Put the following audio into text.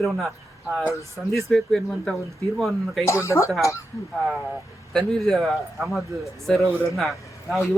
ಸಂಧಿಸಬೇಕು ಎನ್ನುವಂತಹ ಒಂದು ತೀರ್ಮಾನವನ್ನು ಕೈಗೊಂಡಂತಹ ತನ್ವೀರ್ ಅಹಮದ್ ಸರ್ ಅವರನ್ನ ನಾವು.